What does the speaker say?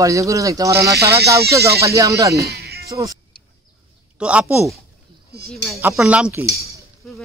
বাড়ি করে যাইতে পারে না, সারা গাঁওকে গাঁও খালি আমরা নি। তো আপু, জি ভাই। আপনার নাম কি?